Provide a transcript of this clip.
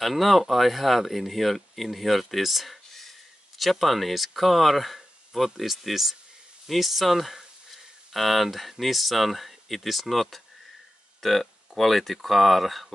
And now I have in here this Japanese car. What is this? Nissan. And Nissan, it is not the quality car.